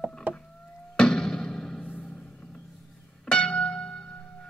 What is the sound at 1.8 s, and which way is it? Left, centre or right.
Music, left.